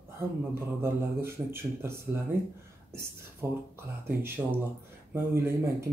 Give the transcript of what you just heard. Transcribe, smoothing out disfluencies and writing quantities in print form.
Hamma birodarlarga shuni tushuntirsalaring, istig'for qiladi inshaalloh. Man o'ylaymanki.